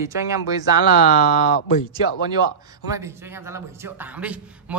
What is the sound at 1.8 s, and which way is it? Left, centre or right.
A man's voice, centre.